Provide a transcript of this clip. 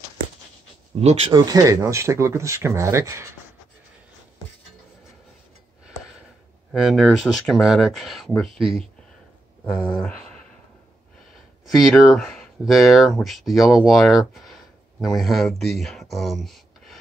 Looks okay. Now let's take a look at the schematic. And there's the schematic with the feeder there, which is the yellow wire. And then we have the